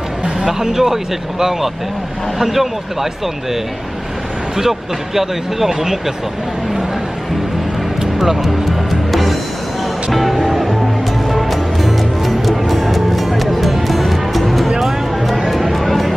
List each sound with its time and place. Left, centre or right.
0.5 s speech: centre
2.3 s speech: centre
4.6 s speech: centre
8.2 s music: centre